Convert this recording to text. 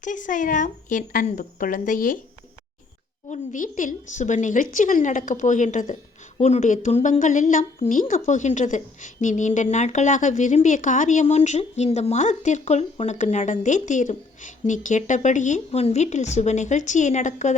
ஜெய் சாய்ராம். என் அன்பு குழந்தையே, உன் வீட்டில் சுப நிகழ்ச்சிகள் நடக்கப் போகின்றது. உன்னுடைய துன்பங்கள் எல்லாம் நீங்க போகின்றது. நீ நீண்ட நாட்களாக விரும்பிய காரியம் ஒன்று இந்த மாதத்திற்குள் உனக்கு நடந்தே தீரும். நீ கேட்டபடியே உன் வீட்டில் சுப நிகழ்ச்சியை நடக்க.